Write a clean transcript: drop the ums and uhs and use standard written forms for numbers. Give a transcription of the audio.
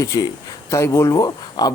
তাই বলবো।